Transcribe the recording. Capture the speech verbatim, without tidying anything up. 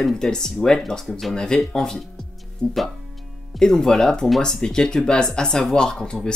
Ou telle silhouette lorsque vous en avez envie. Ou pas. Et donc voilà, pour moi c'était quelques bases à savoir quand on veut.